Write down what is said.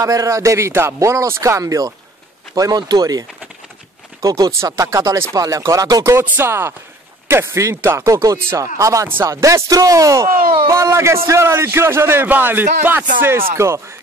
Per De Vita, buono lo scambio, poi Montuori, Cocozza attaccato alle spalle, ancora Cocozza, che finta, Cocozza avanza, destro, palla che sfiora l'incrocio dei pali, pazzesco!